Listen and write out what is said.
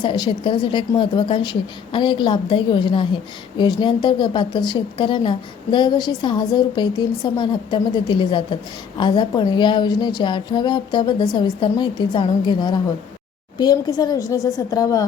शेतकऱ्यांसाठी एक महत्त्वाकांक्षी आणि एक लाभदायक योजना आहे. योजनेअंतर्गत पात्र शेतकऱ्यांना दरवर्षी 6,000 रुपये तीन समान हप्त्यामध्ये दिले जातात. आज आपण या योजनेच्या 18व्या हप्त्याबद्दल सविस्तर माहिती जाणून घेणार आहोत. PM किसान योजनेचा 17वा.